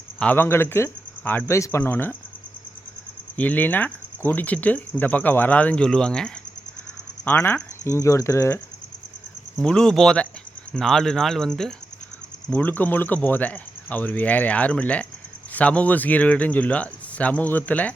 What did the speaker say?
அவங்களுக்கு அட்வைஸ் பண்ணணும். இல்லைன்னா குடிச்சிட்டு இந்த பக்கம் வராதுன்னு சொல்லுவாங்க. ஆனால் இங்கே ஒருத்தர் முழு போதை, 4 நாள் வந்து முழுக்க முழுக்க போதை. அவர் வேறு யாரும் இல்லை, சமூக சீர்கேடுன்னு சொல்லுவா. சமூகத்தில்.